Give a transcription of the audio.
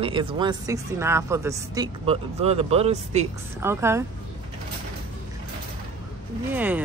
It's $1.69 for the stick, but for the butter sticks. Okay. Yeah.